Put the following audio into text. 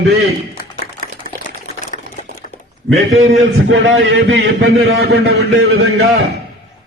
Materials కూడా ఏది ఇబ్బంది రాకుండా ఉండే విధంగా.